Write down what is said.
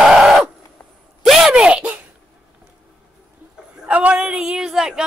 Damn it! I wanted to use that gun.